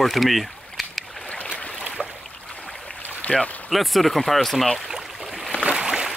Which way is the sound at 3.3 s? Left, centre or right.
Left.